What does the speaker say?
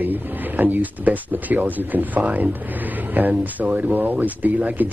And use the best materials you can find. And so it will always be like a